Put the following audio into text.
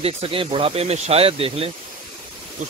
देख सकें, बुढ़ापे में शायद देख लें। कुछ।